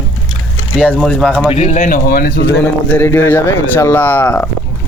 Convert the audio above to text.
পেঁয়াজ মরিচ মাখামাখি কিছুক্ষণের মধ্যে রেডি হয়ে যাবে ইনশাল্লাহ।